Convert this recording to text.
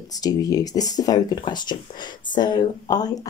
Do you use? This is a very good question. So I